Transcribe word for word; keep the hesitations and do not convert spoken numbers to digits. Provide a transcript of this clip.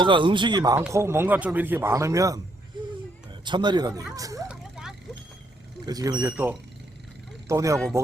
뭐가 음식이 많고 뭔가 좀 이렇게 많으면 예, 첫날이라는 얘기입니다. 그래서 지금 이제 또 또니하고 먹.